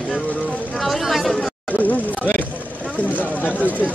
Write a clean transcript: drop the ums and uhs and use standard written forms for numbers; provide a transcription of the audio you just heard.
ఎవరు?